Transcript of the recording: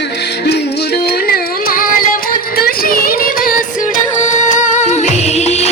మూడు నామాల ముద్దు శ్రీనివాసుడా.